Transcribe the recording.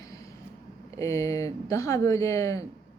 Daha böyle.